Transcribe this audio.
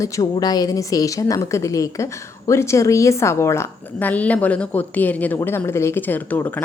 ചൂടായതിന് ശേഷം നമുക്കിതിലേക്ക് ഒരു ചെറിയ സവോള നല്ല പോലെ ഒന്ന് കൊത്തി അരിഞ്ഞത് കൂടി നമ്മളിതിലേക്ക് ചേർത്ത് കൊടുക്കണം.